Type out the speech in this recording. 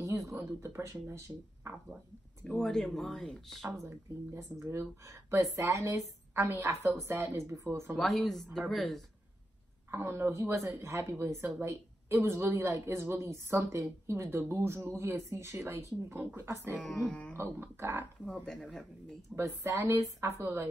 He was going through depression, that shit. I was like, Oh, I didn't watch. I was like, dang, that's real. But sadness, I mean, I felt sadness before from Why he was depressed? I don't know. He wasn't happy with himself. Like, it was really like, it's really something. He was delusional. He had see shit. Like, he was going crazy. I said, oh my God. I hope that never happened to me. But sadness, I feel like.